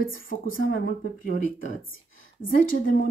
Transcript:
Veți focusa mai mult pe priorități. 10 de